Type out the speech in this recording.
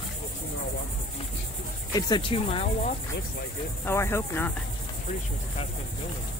It's a 2-mile walk? Looks like it. Oh, I hope not. I'm pretty sure it's past the building.